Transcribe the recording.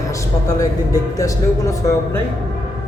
হাসপাতালে একদিন দেখতে আসলেও কোনো সওয়াব নাই।